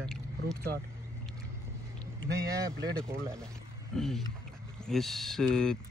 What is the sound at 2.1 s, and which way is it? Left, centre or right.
Speech, right.